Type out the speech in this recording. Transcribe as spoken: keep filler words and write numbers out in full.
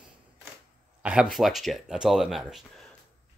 I have a FlexJet. That's all that matters.